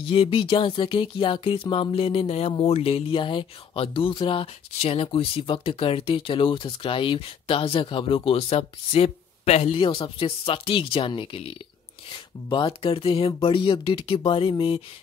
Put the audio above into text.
ये भी जान सकें कि आखिर इस मामले ने नया मोड़ ले लिया है। और दूसरा, चैनल को इसी वक्त करते चलो सब्सक्राइब, ताज़ा खबरों को सबसे पहले और सबसे सटीक जानने के लिए। बात करते हैं बड़ी अपडेट के बारे में।